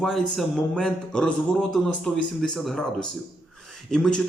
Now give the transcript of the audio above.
Відбувається момент розвороту на 180 градусів. І ми читаємо.